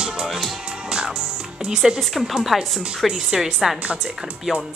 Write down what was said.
device. Wow. And you said this can pump out some pretty serious sound, can't it? Kind of beyond